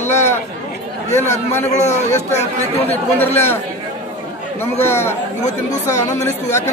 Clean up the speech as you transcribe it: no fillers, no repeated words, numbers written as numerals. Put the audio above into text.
ಎಲ್ಲ ಏನು ಅಭಿಮಾನಿಗಳು ಎಷ್ಟು ಪ್ರೀತಿ ಒಂದು ಇಟ್ಕೊಂಡಿರಲ್ಲ, ನಮ್ಗೆ ಇವತ್ತಿನ ದಿವಸ ಆನಂದ ಅನಿಸ್ತು. ಯಾಕಂದ್ರೆ.